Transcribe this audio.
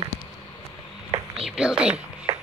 What are you building?